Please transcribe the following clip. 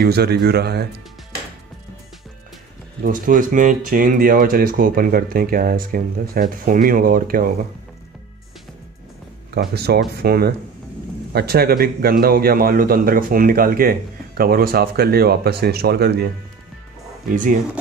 User review रहा है। दोस्तों इसमें चेन दिया हुआ है, चलिए इसको ओपन करते हैं, क्या है इसके अंदर। शायद फोम ही होगा और क्या होगा। काफ़ी सॉफ्ट फोम है, अच्छा है। कभी गंदा हो गया मान लो तो अंदर का फोम निकाल के कवर को साफ़ कर लिए, वापस से इंस्टॉल कर दिए, ईजी है।